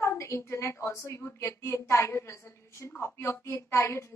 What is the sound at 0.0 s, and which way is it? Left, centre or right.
A woman's voice, left.